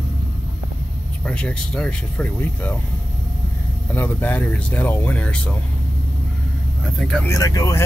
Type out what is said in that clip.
Surprised she actually started. She's pretty weak though. I know the battery is dead all winter, so I think I'm gonna go ahead.